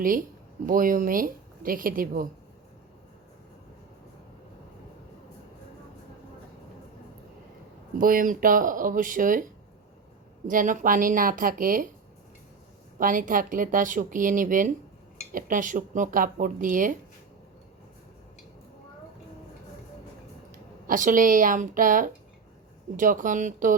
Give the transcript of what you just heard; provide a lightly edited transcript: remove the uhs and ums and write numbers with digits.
বয়মে রেখে দেব। বয়মটা অবশ্যই যেন পানি না থাকে, পানি থাকলে তা শুকিয়ে নেবেন একটা শুকনো কাপড় দিয়ে। আসলে এই আমটা যখন